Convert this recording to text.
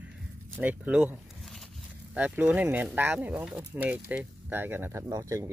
នេះភ្លោះតែភ្លោះនេះមិនមែនដើមទេបងប្អូនមេឃទេតែគាត់ថាដោះចេញ។